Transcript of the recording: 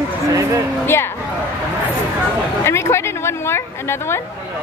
Save it? Yeah. And record in one more, another one.